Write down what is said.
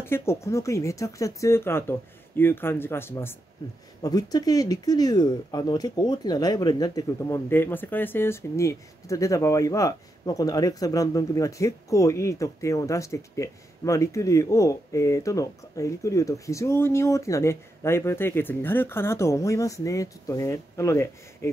結構この組めちゃくちゃ強いかなという感じがします。ぶっちゃけりくりゅう、結構大きなライバルになってくると思うんで、世界選手権に出た場合は、このアレクサ・ブランドン組が結構いい得点を出してきて、りくりゅうと非常に大きなね、ライバル対決になるかなと思いますね。ちょっとね。なので、